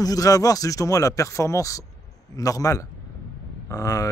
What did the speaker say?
On voudrait avoir, c'est juste au moins la performance normale. Hein,